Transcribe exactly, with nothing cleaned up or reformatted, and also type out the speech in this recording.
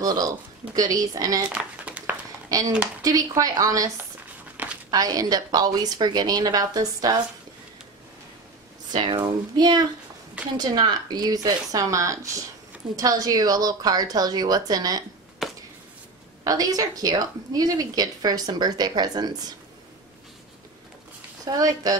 Little goodies in it. And to be quite honest, I end up always forgetting about this stuff. So yeah, tend to not use it so much. It tells you, a little card tells you what's in it. Oh, these are cute. These would be good for some birthday presents. So I like those.